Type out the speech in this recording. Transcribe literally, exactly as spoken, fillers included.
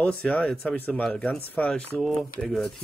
Ja, jetzt habe ich sie mal ganz falsch so. Der gehört